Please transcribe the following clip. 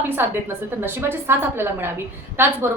आपली साथ देत नसेल तर नशिबाची साथ आपल्याला मिळावी. त्याचबरोबर.